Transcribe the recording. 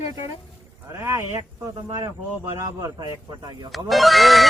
અરે આ એક તો તમારે હો બરાબર થાય એક ફટાક્યો, ખબર?